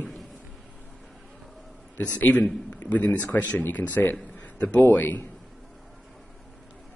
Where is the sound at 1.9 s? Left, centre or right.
Left.